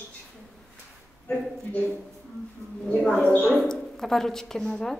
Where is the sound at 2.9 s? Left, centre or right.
Centre.